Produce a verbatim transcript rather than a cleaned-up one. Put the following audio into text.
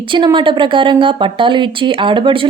ఇచ్చిన మాట ప్రకారంగా పట్టాలు ఇచ్చి ఆడపడుచు.